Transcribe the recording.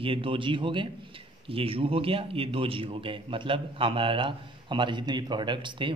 ये दो जी हो गए, ये यू हो गया, ये दो जी हो गए, मतलब हमारे जितने भी प्रोडक्ट्स थे।